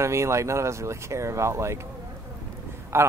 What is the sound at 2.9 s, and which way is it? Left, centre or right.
Speech, right.